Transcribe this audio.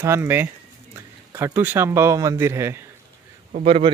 स्थान में खाटू श्याम बाबा मंदिर है, वो बराबर।